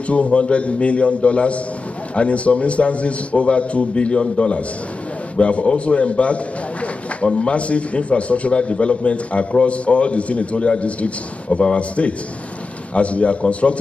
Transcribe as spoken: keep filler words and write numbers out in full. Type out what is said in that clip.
two hundred million dollars and in some instances over two billion dollars. We have also embarked on massive infrastructural development across all the senatorial districts of our state as we are constructing.